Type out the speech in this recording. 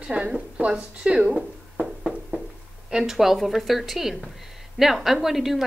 10 plus 2 and 12 over 13. Now, I'm going to do my